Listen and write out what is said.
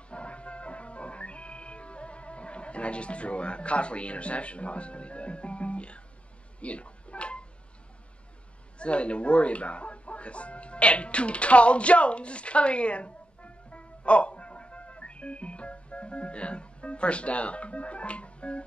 And I just threw a costly interception, possibly, but yeah, you know. It's nothing to worry about, because Ed Too Tall Jones is coming in. Oh. Yeah. First down.